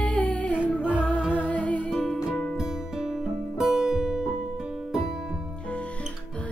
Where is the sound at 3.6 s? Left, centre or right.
Centre.